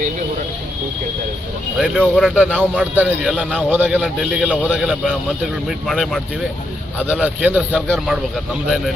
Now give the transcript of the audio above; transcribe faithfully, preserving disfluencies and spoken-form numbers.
Railway ಹೋರಾಟ ನಾವು ಮಾಡ್ತಾನೆ ಇದೀವಿ ಎಲ್ಲ. ನಾವು ಹೋದಾಗೆಲ್ಲ, ಡೆಲ್ಲಿಗೆಲ್ಲ ಹೋದಾಗೆಲ್ಲ ಬ- ಮಂತ್ರಿಗಳು ಮೀಟ್ ಮಾಡೇ ಮಾಡ್ತೀವಿ. ಅದೆಲ್ಲ ಕೇಂದ್ರ ಸರ್ಕಾರ ಮಾಡ್ಬೇಕು, ನಮ್ದೇನಿಲ್ಲ.